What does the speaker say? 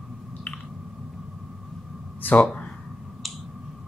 So.